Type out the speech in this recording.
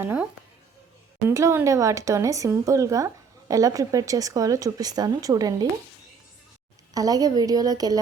ఇంట్లో ఉండే వాటితోనే సింపుల్గా ఎలా ప్రిపేర్ చేసుకోవాలో చూపిస్తాను, చూడండి. అలాగే వీడియోలోకి వెళ్ళే